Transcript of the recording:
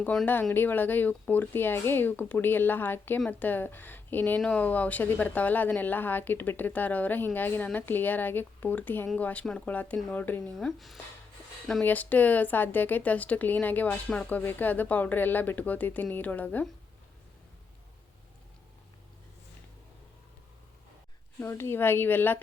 ಅನ್ಕೊಂಡು ಅಂಗಡಿ ಒಳಗೆ ಇವಕ್ಕೆ ಪೂರ್ತಿಯಾಗಿ ಇವಕ್ಕೆ ಪುಡಿ ಎಲ್ಲ ಹಾಕಿ ಮತ್ತು ಏನೇನೋ ಔಷಧಿ ಬರ್ತಾವಲ್ಲ ಅದನ್ನೆಲ್ಲ ಹಾಕಿಟ್ಬಿಟ್ಟಿರ್ತಾರೆ ಅವ್ರು. ಹೀಗಾಗಿ ನಾನು ಕ್ಲಿಯರಾಗಿ ಪೂರ್ತಿ ಹೆಂಗೆ ವಾಶ್ ಮಾಡ್ಕೊಳತ್ತೀನಿ ನೋಡಿರಿ ನೀವು. ನಮಗೆ ಎಷ್ಟು ಸಾಧ್ಯ ಆಕೈತೆ ಅಷ್ಟು ಕ್ಲೀನಾಗಿ ವಾಶ್ ಮಾಡ್ಕೋಬೇಕು. ಅದು ಪೌಡ್ರ್ ಎಲ್ಲ ಬಿಟ್ಕೋತೈತಿ ನೀರೊಳಗೆ. ನೋಡಿರಿ ಇವಾಗ ಇವೆಲ್ಲ.